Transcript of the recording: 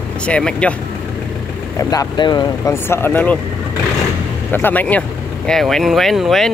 Xe mạnh chưa? Em đạp đây mà còn sợ nữa luôn. Rất là mạnh nha. Nghe quen quen quen.